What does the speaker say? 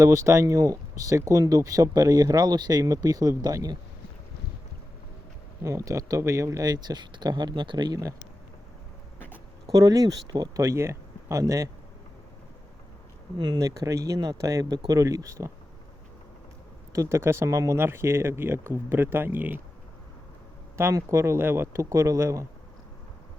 В останню секунду все переігралося, і ми поїхали в Данію. От, а то виявляється, що така гарна країна. Королівство то є, а не країна, та якби королівство. Тут така сама монархія, як в Британії. Там королева, ту королева.